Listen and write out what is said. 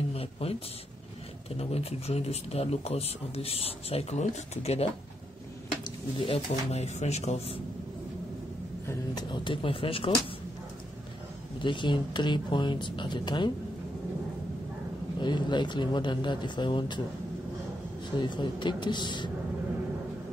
My points. Then I'm going to join that locus of this cycloid together with the help of my French curve. And I'll take my French curve, be taking 3 points at a time, or if likely more than that if I want to. So if I take this,